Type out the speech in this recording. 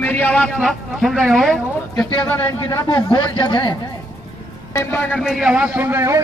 मेरी आवाज सुन रहे हो, स्टेशन एंड की तरफ वो गोल जज है। अगर मेरी आवाज सुन रहे हो।